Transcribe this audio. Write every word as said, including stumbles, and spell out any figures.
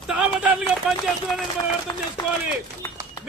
తాబేదారులుగా పనిచేస్తున్నారని మనం అర్థం చేసుకోవాలి.